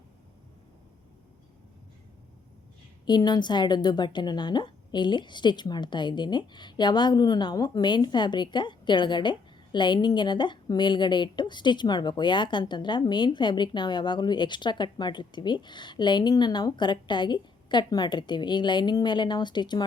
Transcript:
ಇನ್ನೊಂದು ಸೈಡದ್ದು ಬಟ್ಟೆನೂ ನಾನು ಇಲ್ಲಿ ಸ್ಟಿಚ್ ಮಾಡ್ತಾ ಇದ್ದೀನಿ. ಯಾವಾಗಲೂ ನಾವು ಮೇನ್ ಫ್ಯಾಬ್ರಿಕ ಕೆಳಗಡೆ, ಲೈನಿಂಗ್ ಏನದ ಮೇಲ್ಗಡೆ ಇಟ್ಟು ಸ್ಟಿಚ್ ಮಾಡಬೇಕು. ಯಾಕಂತಂದ್ರೆ ಮೇನ್ ಫ್ಯಾಬ್ರಿಕ್ ನಾವು ಯಾವಾಗಲೂ ಎಕ್ಸ್ಟ್ರಾ ಕಟ್ ಮಾಡಿರ್ತೀವಿ, ಲೈನಿಂಗ್ನ ನಾವು ಕರೆಕ್ಟಾಗಿ ಕಟ್ ಮಾಡಿರ್ತೀವಿ. ಈಗ ಲೈನಿಂಗ್ ಮೇಲೆ ನಾವು ಸ್ಟಿಚ್.